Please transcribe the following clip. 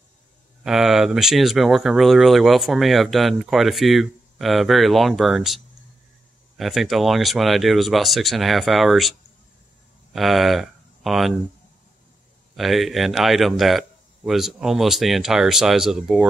The machine has been working really, really well for me. I've done quite a few very long burns. I think the longest one I did was about 6.5 hours on an item that was almost the entire size of the board.